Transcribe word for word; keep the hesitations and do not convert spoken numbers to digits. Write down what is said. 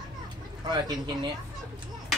ก็จะกินชิ้นนี้